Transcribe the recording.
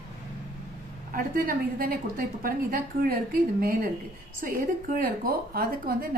அடுத்து நம்ம இதுதானே கொடுத்தோம். இப்போ பாருங்க, இதான் கீழே இருக்குது, இது மேலே இருக்குது. ஸோ எது கீழே இருக்கோ அதுக்கு வந்து.